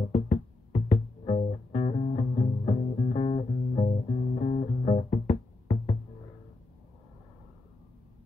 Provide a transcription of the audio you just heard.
(no speech)